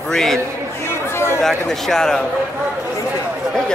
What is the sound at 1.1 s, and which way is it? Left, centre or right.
Chatter, left.